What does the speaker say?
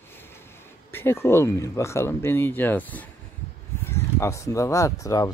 Pek olmuyor. Bakalım deneyeceğiz. Aslında var Trabzon.